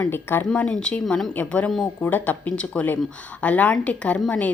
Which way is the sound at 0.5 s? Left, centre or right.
Centre.